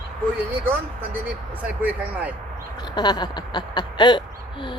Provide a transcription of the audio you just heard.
ปูอย่างนี้ก่อนตอนนี้ใส่ปุ๋ยข้างใน.